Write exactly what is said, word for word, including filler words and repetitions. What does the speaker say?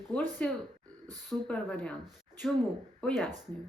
Курсів супер варіант. Чому? Пояснюю.